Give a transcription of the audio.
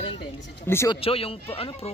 18 yung ano pro.